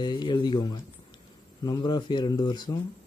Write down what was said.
எழுதிக்கோங்க. Number of year 2 வருஷம்.